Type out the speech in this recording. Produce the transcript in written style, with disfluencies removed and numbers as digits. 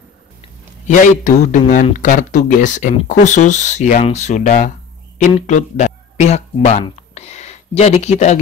yaitu dengan kartu GSM khusus yang sudah include dari pihak bank. Jadi kita